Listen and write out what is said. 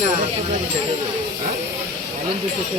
হ্যাঁ।